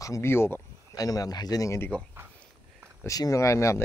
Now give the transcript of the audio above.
ꯈꯪꯕꯤꯌꯣꯕ ꯑꯩꯅ ꯃꯌꯥꯝꯗ ꯍꯥꯏꯖꯅꯤꯡꯉꯤꯗꯤꯀꯣ꯫ ꯁꯤ ꯃꯉꯥꯏ ꯃꯌꯥꯝꯗ꯫